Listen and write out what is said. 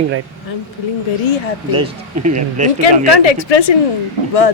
Right. I'm feeling very happy. Blessed. We can't express in words.